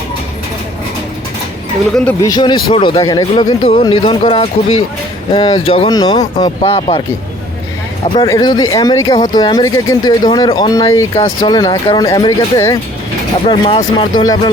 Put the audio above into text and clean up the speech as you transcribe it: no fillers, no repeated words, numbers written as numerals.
এগুলো কিন্তু ভীষণই ছোটো, দেখেন এগুলো কিন্তু নিধন করা খুবই জঘন্য পাপ আর কি। আপনার এটা যদি আমেরিকা হতো, আমেরিকা কিন্তু এই ধরনের অন্যায় কাজ চলে না, কারণ আমেরিকাতে আপনার মাছ মারতে হলে আপনার।